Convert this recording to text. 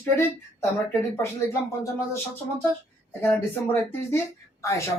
Credit. তা আমরা credit পাশে লিখলাম 55,750, এখানে ডিসেম্বর 31 দিয়ে আয়।